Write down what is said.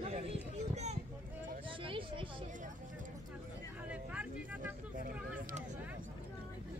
3, 6, 7. Ale bardziej na tamtą stronę, proszę.